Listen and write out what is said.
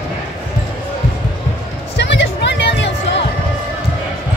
Someone just run down the outside.